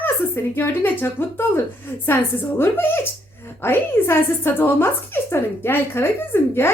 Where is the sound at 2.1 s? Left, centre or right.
Left.